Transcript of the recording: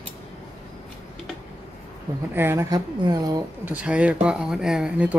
ส่วน hot air นะครับ เมื่อเราจะใช้ก็เอา hot air นี่ตัว